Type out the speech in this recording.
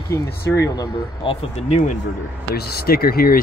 Taking the serial number off of the new inverter. There's a sticker here, as